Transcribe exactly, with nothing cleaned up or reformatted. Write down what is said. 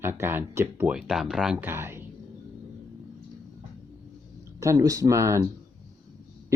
อาการเจ็บป่วยตามร่างกาย ท่านอุสมาน